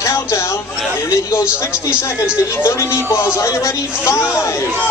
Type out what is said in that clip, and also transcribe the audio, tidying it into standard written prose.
Countdown, and he goes 60 seconds to eat 30 meatballs. Are you ready? 5.